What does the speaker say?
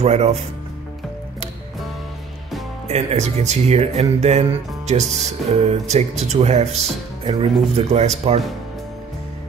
Right off, and as you can see here, and then just take the two halves and remove the glass part.